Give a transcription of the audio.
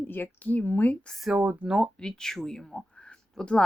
Які ми все одно відчуємо. Будь ласка.